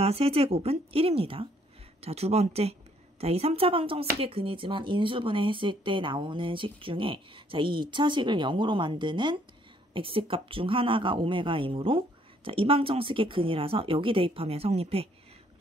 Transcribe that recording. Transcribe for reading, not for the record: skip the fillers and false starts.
세제곱은 1입니다. 자, 두 번째. 자, 이 3차 방정식의 근이지만 인수분해 했을 때 나오는 식 중에 자, 이 2차식을 0으로 만드는 x값 중 하나가 오메가이므로 자, 이 방정식의 근이라서 여기 대입하면 성립해.